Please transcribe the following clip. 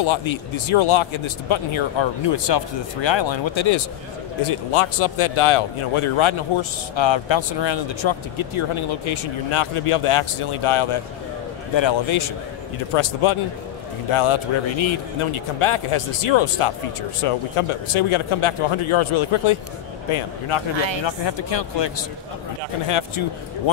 The ZeroLock and this button here are new itself to the 3i line. What that is, is it locks up that dial. You know, whether you're riding a horse, bouncing around in the truck to get to your hunting location, you're not going to be able to accidentally dial that elevation. You depress the button, you can dial out to whatever you need, and then when you come back, it has the zero stop feature. So we come back, say we got to come back to 100 yards really quickly, bam, you're not going to have to count clicks. You're not going to have to